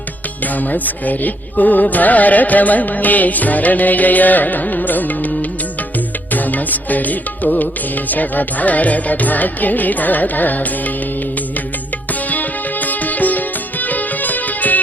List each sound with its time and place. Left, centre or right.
0.5 s music: left
12.3 s music: left